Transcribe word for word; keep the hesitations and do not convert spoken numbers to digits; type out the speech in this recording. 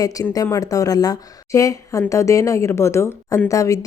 ಚಿಂತೆ ಮಾಡ್ತಾವ್ರಲ್ಲ, ಛೇ, ಅಂಥದ್ದೇನಾಗಿರ್ಬೋದು ಅಂತ. ವಿದ್ಯಾ.